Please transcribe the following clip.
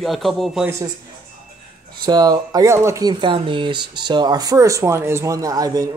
A couple of places. So I got lucky and found these. So our first one is one that I've been